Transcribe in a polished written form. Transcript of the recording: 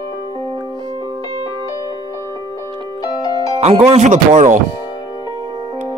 I'm going for the portal.